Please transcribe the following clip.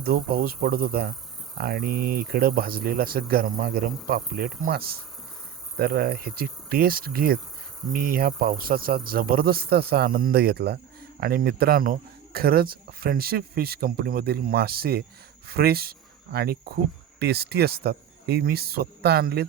धो पाऊस पडत होता आणि इकडं भाजलेलं असं गरमागरम पापलेट मांस. तर ह्याची टेस्ट घेत मी ह्या पावसाचा जबरदस्त असा आनंद घेतला. आणि मित्रांनो, खरंच फ्रेंडशिप फिश कंपनीमधील मासे फ्रेश आणि खूप टेस्टी असतात. हे मी स्वतः आणले.